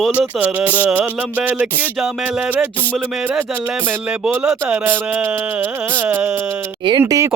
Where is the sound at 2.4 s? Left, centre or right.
Right.